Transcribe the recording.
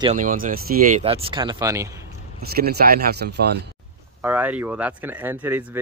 The only ones in a C8. That's kind of funny. Let's get inside and have some fun. Alrighty, well that's gonna end today's video.